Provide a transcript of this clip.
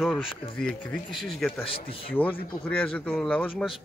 Όρους διεκδίκησης για τα στοιχειώδη που χρειάζεται ο λαός μας.